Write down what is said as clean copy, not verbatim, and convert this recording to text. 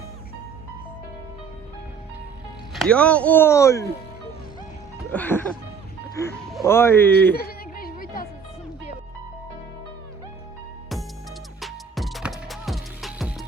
Jo, oj! Oj! Że nagrałeś Wojtasa, co są dwie.